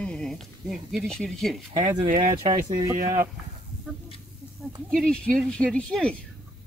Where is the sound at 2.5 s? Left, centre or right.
Right.